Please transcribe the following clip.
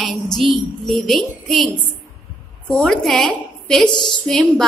Living things. Fourth है fish swim.